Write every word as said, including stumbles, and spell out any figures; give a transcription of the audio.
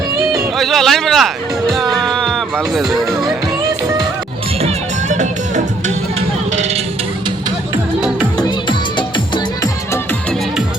ঐ যোৱা, লাইন বনা। ভাল কৰিছে।